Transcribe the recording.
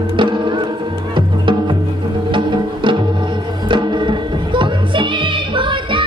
(no speech)